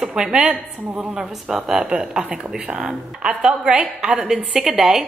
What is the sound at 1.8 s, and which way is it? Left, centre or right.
A woman's voice, right.